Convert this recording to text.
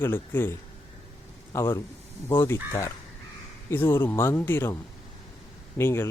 அவர் போதித்தார். இது ஒரு மந்திரம். நீங்கள்.